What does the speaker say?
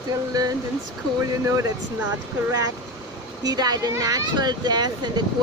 Still learned in school, you know that's not correct. He died a natural death, and